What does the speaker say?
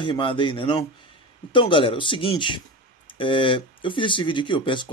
Rimada aí, né não? Então, galera, é o seguinte, eu fiz esse vídeo aqui, o PS4.